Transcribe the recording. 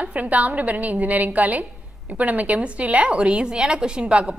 From Thamirabarani Engineering College. இப்போ நம்ம கெமிஸ்ட்ரியில் ஒரு ஈஸியான கொஷின் பார்க்க.